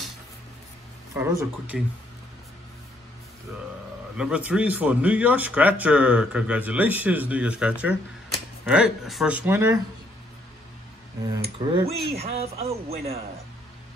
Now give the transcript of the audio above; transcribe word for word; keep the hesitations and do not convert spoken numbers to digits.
Oh, that was a quick game. Uh, number three is for New York Scratcher. Congratulations, New York Scratcher. All right, first winner. And correct. We have a winner.